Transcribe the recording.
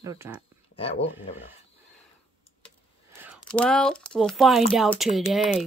No, it's not. Yeah, well, you never know. Well, we'll find out today.